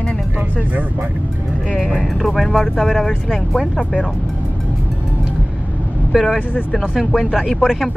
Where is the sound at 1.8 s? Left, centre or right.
Centre.